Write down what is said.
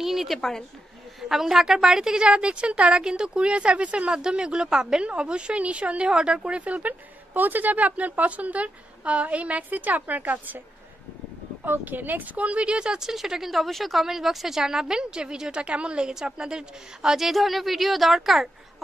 নিয়ে নিতে পারেন। এবং ঢাকার বাইরে থেকে যারা দেখছেন তারা কিন্তু কুরিয়ার সার্ভিসের মাধ্যমে এগুলো পাবেন। অবশ্যই নিঃসন্দেহে অর্ডার করে ফেলবেন, পৌঁছে যাবে আপনার পছন্দের এই ম্যাক্সিটা আপনার কাছে। ওকে, নেক্সট কোন ভিডিও চাচ্ছেন সেটা কিন্তু অবশ্যই কমেন্ট বক্সে জানাবেন যে ভিডিওটা কেমন লেগেছে আপনাদের, যে ধরনের ভিডিও দরকার।